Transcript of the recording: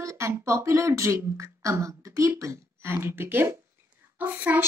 And popular drink among the people, and it became a fashion.